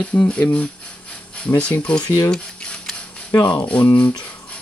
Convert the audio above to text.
Im Messingprofil. Ja, und